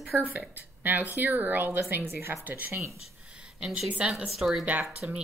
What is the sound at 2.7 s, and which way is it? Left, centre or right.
Speech, right.